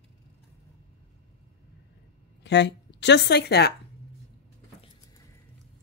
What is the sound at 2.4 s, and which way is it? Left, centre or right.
Speech, left.